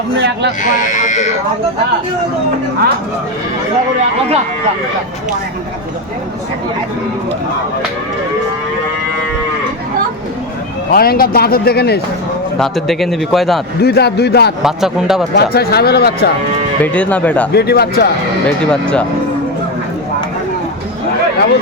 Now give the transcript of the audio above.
আপনি 1 লাখ। হ্যাঁ, দাঁতের দেখে নিস। দাঁতের দেখে নিবি। কয় দাঁত? দুই দাঁত, দুই দাঁত। বাচ্চা কোনটা বাচ্চা? বাচ্চা সাবেলে বাচ্চা। বেটি না বেটা? বেটি বাচ্চা। বেটি বাচ্চা।